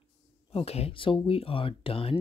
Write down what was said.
Okay, so we are done.